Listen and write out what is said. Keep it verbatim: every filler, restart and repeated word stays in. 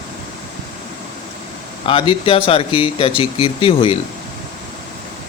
आदित्यासारखी त्याची कीर्ती होईल.